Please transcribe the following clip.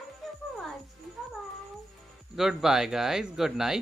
Thank you for watching. Bye bye. Goodbye guys, good night.